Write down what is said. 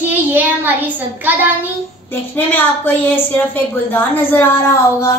ये है हमारी सदकादानी। देखने में आपको ये सिर्फ एक गुलदान नजर आ रहा होगा।